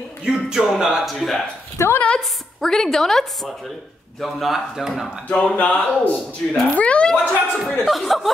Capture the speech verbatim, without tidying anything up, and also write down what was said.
You do not do that. Donuts! We're getting donuts? Watch, ready? Do not, do not. Do not oh. do that. Really? Watch out, Sabrina. Jesus.